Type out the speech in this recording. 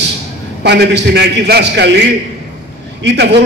Πανεπιστημιακοί δάσκαλοι, είτε αφορούν